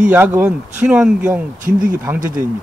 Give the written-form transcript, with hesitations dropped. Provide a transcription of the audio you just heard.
이 약은 친환경 진드기 방제제입니다.